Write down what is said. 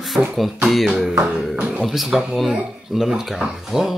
Faut compter. En plus, on doit mettre du carburant.